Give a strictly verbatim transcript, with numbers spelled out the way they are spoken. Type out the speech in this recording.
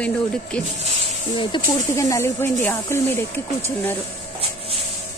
ఉడికి ఇవైతే పూర్తిగా నలిగిపోయింది, ఆకుల మీద ఎక్కి కూర్చున్నారు.